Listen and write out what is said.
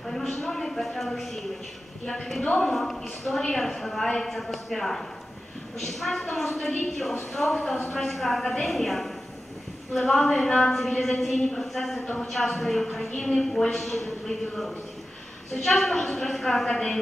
Вельмишановний Петре Олексійовичу, як відомо, історія розвивається по спіралі. У XVI столітті Острог та Острозька академія впливали на цивілізаційні процеси тогочасної України, Польщі, Литви, Білорусі. Сучасна ж Острозька академія.